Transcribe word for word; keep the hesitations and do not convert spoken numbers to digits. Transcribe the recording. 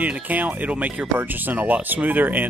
An account, it'll make your purchasing a lot smoother and